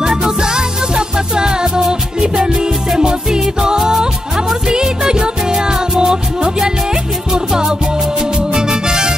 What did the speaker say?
Tantos años han pasado y feliz hemos sido. Amorcito, yo te amo, no te alejes, por favor.